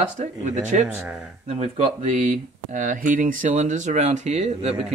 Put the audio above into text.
Plastic with the chips. Then we've got the heating cylinders around here that we can